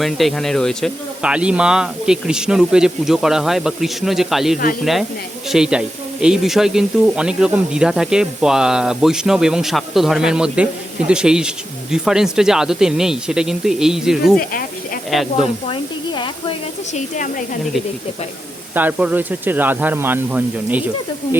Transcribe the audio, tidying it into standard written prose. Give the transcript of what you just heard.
এখানে রয়েছে কালী মাকে কৃষ্ণ রূপে যে পুজো করা হয় বা কৃষ্ণ যে কালীর রূপ নেয় সেইটাই। এই বিষয়ে কিন্তু অনেক রকম দ্বিধা থাকে বৈষ্ণব এবং শাক্ত ধর্মের মধ্যে, কিন্তু সেই ডিফারেন্সটা যে আদতে নেই সেটা কিন্তু এই যে রূপ একদম পয়েন্টে গিয়ে এক হয়ে গেছে, সেইটাই আমরা এখান থেকে দেখতে পাই। তারপর রয়েছে হচ্ছে রাধার মানভঞ্জন। এই যে।